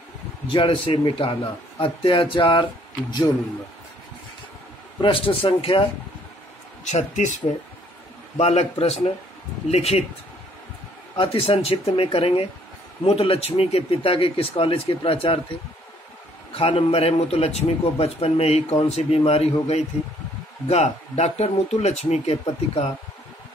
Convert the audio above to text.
जड़ से मिटाना, अत्याचार, जुल्म। प्रश्न संख्या 36 में बालक प्रश्न लिखित अति संक्षिप्त में करेंगे। मुथुलक्ष्मी के पिता के किस कॉलेज के प्राचार्य थे? खा नंबर है मुथुलक्ष्मी को बचपन में ही कौन सी बीमारी हो गई थी? गा डॉक्टर मुथुलक्ष्मी के पति का।